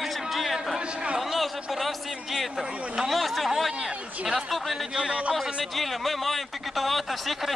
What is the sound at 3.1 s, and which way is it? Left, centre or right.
Chatter, centre.